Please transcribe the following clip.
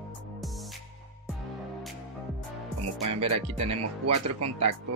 Como pueden ver, aquí tenemos cuatro contactos.